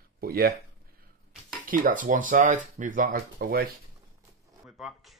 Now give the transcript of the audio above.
But yeah, keep that to one side, move that away. We're back.